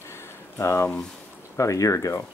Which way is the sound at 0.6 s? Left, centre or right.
Left.